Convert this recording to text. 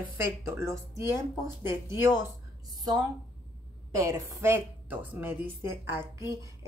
Perfecto. Los tiempos de Dios son perfectos, me dice aquí.